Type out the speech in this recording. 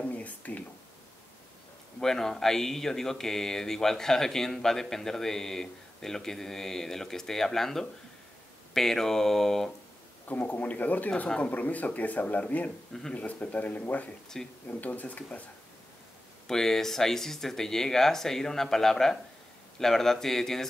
Mi estilo. Bueno, ahí yo digo que de igual cada quien va a depender de lo que esté hablando, pero Como comunicador tienes un compromiso que es hablar bien y respetar el lenguaje. Sí. Entonces, ¿qué pasa? Pues ahí si te llegase a ir a una palabra, la verdad te tienes